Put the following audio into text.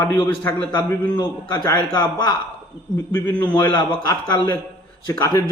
Party office থাকলে তার বিভিন্ন চায়ের কাপ বা বিভিন্ন ময়লা বা কাঠ কাটলে সে কাঠের।